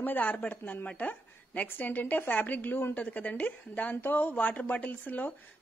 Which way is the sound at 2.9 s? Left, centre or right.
Left.